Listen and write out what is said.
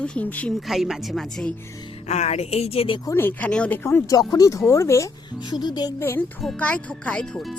হিমশিম খাই মাঝে মাঝেই। আর এই যে দেখুন, এখানেও দেখুন, যখনই ধরবে শুধু দেখবেন থোকায় থোকায় ধরছে।